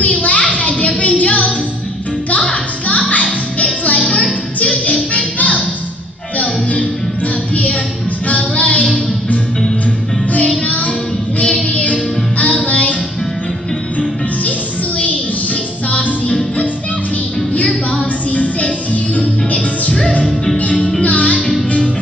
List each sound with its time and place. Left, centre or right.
0.0 s child singing: left
2.3 s music: left
3.5 s music: left
5.1 s music: left
8.3 s music: left
11.7 s music: left
18.3 s music: left
19.1 s music: left
21.0 s music: left